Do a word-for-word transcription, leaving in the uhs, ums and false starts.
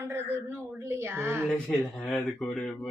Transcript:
பண்றது இன்னும் விடலையா? இல்லை இல்லை, அது கூட.